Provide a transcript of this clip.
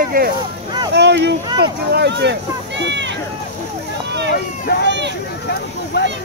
Like it? Oh, you fucking like it? Are you proud of shooting chemical weapons?